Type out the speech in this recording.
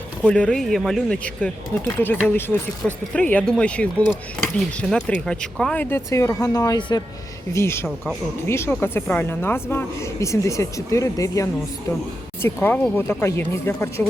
Кольори є, малюночки. Ну, тут уже залишилось їх просто три. Я думаю, що їх було більше. На три гачка йде цей органайзер. Вішалка. От вішалка, це правильна назва. 84,90. Цікавого, така ємність для харчових.